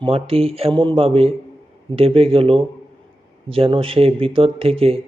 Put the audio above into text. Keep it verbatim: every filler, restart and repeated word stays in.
মাটি এমনভাবে ডেবে গেল যেন সে ভিতর থেকে।